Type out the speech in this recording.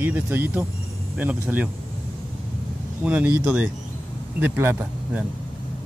De este hoyito, vean lo que salió. Un anillito de plata, vean.